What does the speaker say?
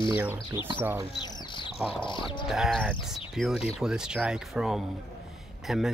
Mia to serve. Oh, that's beautiful strike from MS.